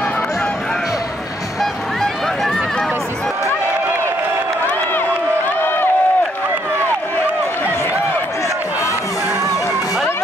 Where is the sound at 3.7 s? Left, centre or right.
Right.